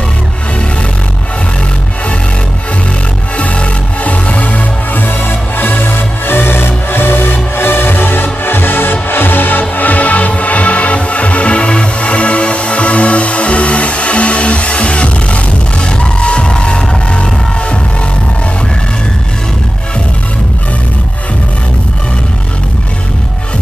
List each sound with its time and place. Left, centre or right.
3.3 s music: left